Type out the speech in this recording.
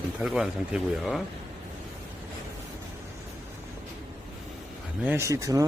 탈거한 상태고요. 다음에 시트는